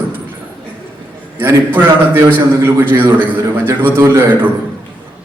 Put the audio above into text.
പറ്റില്ല. ഞാൻ ഇപ്പോഴാണ് അത്യാവശ്യം എന്തെങ്കിലുമൊക്കെ ചെയ്തു തുടങ്ങിയത്. ഒരു 5-8-10 കൊല്ലമേ ആയിട്ടുള്ളൂ.